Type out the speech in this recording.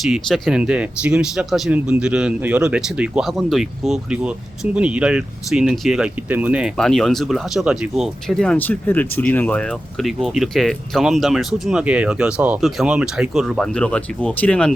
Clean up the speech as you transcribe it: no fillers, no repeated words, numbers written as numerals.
시작했는데 지금 시작하시는 분들은 여러 매체도 있고 학원도 있고 그리고 충분히 일할 수 있는 기회가 있기 때문에 많이 연습을 하셔가지고 최대한 실패를 줄이는 거예요. 그리고 이렇게 경험담을 소중하게 여겨서 그 경험을 자기 거로 만들어가지고 실행한.